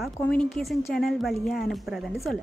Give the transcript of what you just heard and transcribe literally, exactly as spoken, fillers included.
Communication channel வழியாக அனுப்புறதுன்னு சொல்ல.